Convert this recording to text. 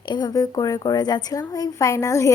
এভাবে করে করে যাচ্ছিলাম। ওই ফাইনালি।